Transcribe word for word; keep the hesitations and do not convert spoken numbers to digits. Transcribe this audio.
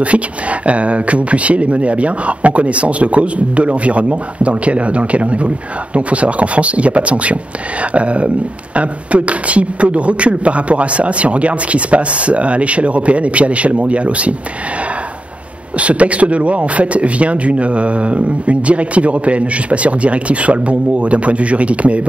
Euh, que vous puissiez les mener à bien en connaissance de cause de l'environnement dans lequel, dans lequel on évolue. Donc il faut savoir qu'en France, il n'y a pas de sanction. Euh, un petit peu de recul par rapport à ça, si on regarde ce qui se passe à l'échelle européenne et puis à l'échelle mondiale aussi. Ce texte de loi, en fait, vient d'une euh, une directive européenne. Je ne suis pas sûr que directive soit le bon mot d'un point de vue juridique, mais